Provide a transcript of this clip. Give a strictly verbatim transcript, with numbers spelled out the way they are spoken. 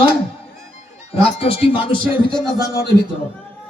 রাক্ষস কি মানুষের ভিতর না জানোয়ারের ভিতর?